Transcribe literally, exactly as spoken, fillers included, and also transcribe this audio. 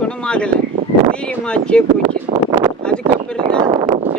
குணமாகலை, வீரியமாச்சே போச்சு. அதுக்கப்புறம் தான்.